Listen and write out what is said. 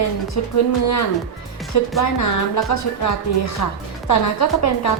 เป็นชุดพื้นเมือง ชุดว่ายน้ำแล้วก็ชุดราตรีค่ะ จากนั้นก็จะเป็นการ